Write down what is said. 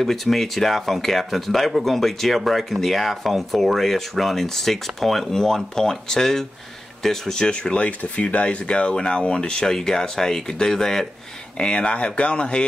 It's Mitch at iPhone Captain. Today we're going to be jailbreaking the iPhone 4S running 6.1.2. This was just released a few days ago and I wanted to show you guys how you could do that. And I have gone ahead